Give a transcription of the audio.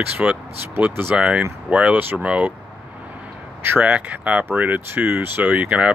6-foot split design, wireless remote, track operated too, so you can